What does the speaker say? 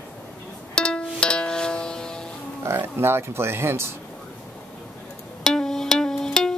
Alright, now I can play a hint.